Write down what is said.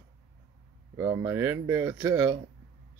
והמעניין ביותר,